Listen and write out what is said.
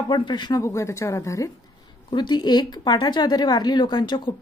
आपण प्रश्न बघूया त्याच्यावर आधारित. कृती 1, पाठाच्या आधारे वारली लोकांच्या